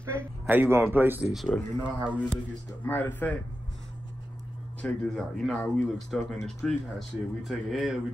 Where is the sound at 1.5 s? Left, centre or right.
Left.